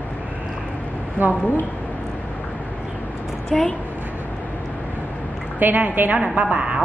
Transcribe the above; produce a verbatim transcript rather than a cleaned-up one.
Ngon quá. Chay. Chay nè, chay nói là ba bảo.